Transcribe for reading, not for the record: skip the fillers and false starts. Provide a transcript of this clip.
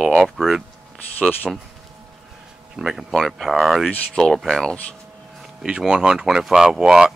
Off-grid system. It's making plenty of power. These solar panels. These 125 watt.